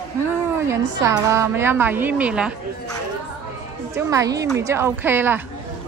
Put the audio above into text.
哦，人少了，我们要买玉米了，就买玉米就 OK 了。